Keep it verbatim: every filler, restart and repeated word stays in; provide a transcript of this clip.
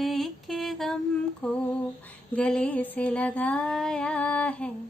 एक गम को गले से लगाया है।